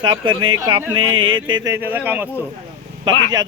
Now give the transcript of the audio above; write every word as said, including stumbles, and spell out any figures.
साफ करणे, कापणे, हे ते ते त्याचा काम असतो. बाकीचे.